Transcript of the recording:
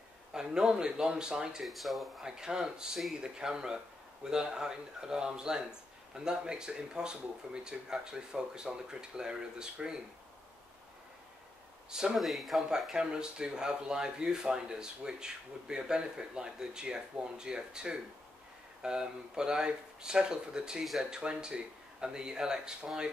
I'm normally long-sighted, so I can't see the camera without having at arm's length, and that makes it impossible for me to actually focus on the critical area of the screen. Some of the compact cameras do have live viewfinders, which would be a benefit, like the GF1, GF2. But I've settled for the TZ20 and the LX5